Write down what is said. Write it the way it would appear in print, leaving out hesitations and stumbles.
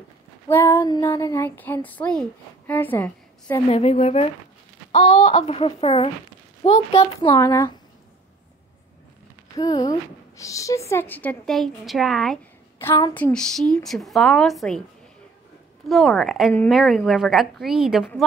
Well, not and I can't sleep, her said Merryweather. All of her fur woke up Lana, who she said that they try counting sheep to fall asleep. Flora and Merryweather agreed.